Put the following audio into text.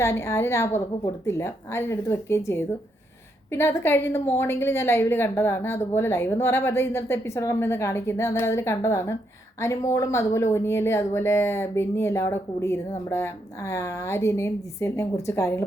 ആര്യൻ ആ പുതപ്പ് കൊടുത്തില്ല, ആര്യനെടുത്ത് വെക്കുകയും ചെയ്തു. പിന്നെ അത് കഴിഞ്ഞ് ഇന്ന് മോർണിംഗിൽ ഞാൻ ലൈവിൽ കണ്ടതാണ്. അതുപോലെ ലൈവ് എന്ന് പറയാൻ പറ്റുന്നത് ഇന്നലത്തെ എപ്പിസോഡ് നമ്മളിന്ന് കാണിക്കുന്നത്. അന്നേരം അതിൽ കണ്ടതാണ് അനുമോളും അതുപോലെ ഒനിയൽ അതുപോലെ ബെന്നി എല്ലാം അവിടെ കൂടിയിരുന്ന് നമ്മുടെ ആര്യനെയും ജിസേലിനെയും കുറിച്ച് കാര്യങ്ങൾ.